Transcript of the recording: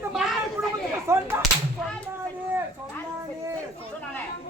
மன்னர் குடும்பத்துக்கு சொன்னானே சொன்னானே. சொன்னானே.